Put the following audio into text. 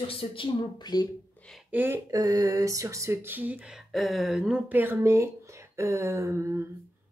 Sur ce qui nous plaît et sur ce qui nous permet.